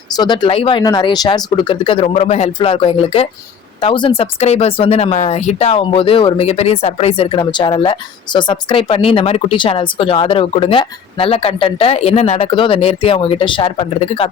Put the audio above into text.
So that லைவாக இன்னும் நிறைய ஷேர்ஸ் கொடுக்கறதுக்கு அது ரொம்ப ரொம்ப ஹெல்ப்ஃபுல்லாக இருக்கும் எங்களுக்கு. 1000 சப்ஸ்கிரைபர்ஸ் வந்து நம்ம ஹிட் ஆகும்போது ஒரு மிகப்பெரிய சர்ப்ரைஸ் இருக்குது நம்ம சேனலில். ஸோ சப்ஸ்கிரைப் பண்ணி இந்த மாதிரி குட்டி சேனல்ஸ் கொஞ்சம் ஆதரவு கொடுங்க. நல்ல கண்டென்ட்டை என்ன நடக்குதோ அதை நேர்த்தியாக உங்ககிட்ட ஷேர் பண்ணுறதுக்கு.